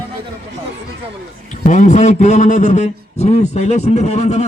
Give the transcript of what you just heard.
ओम साई क्रीडा मंडळातर्फे श्री शैलेश शिंदे साहेबांचा.